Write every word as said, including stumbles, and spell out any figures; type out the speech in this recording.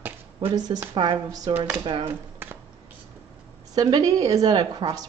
What is this Five of Swords about? Somebody is at a crossroads.